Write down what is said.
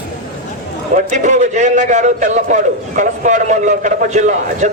వట్టిపోగు జయన్న గారు, తెల్లపాడు, కలసపాడు మండలం, కడప జిల్లా. జత.